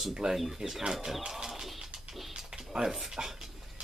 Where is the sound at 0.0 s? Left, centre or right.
Centre.